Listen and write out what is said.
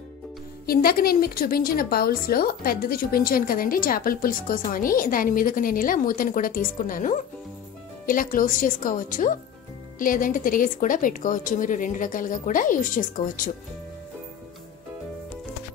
ఇందాక నేను మీకు చూపించిన బౌల్స్లో పెద్దది చూపించాను కదండి చేపల పులుసు కోసం అని, దాని మీదకు నేను ఇలా మూతను కూడా తీసుకున్నాను. ఇలా క్లోజ్ చేసుకోవచ్చు, లేదంటే తిరిగేసి కూడా పెట్టుకోవచ్చు. మీరు రెండు రకాలుగా కూడా యూజ్ చేసుకోవచ్చు.